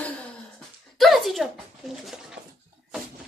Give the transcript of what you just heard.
Don't let it drop.